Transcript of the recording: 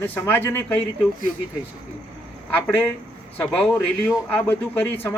અને સમાજને કઈ રીતે ઉપયોગી થઈ શકીએ. આપણે સભાઓ, રેલીઓ આ બધું કરી સમાજ.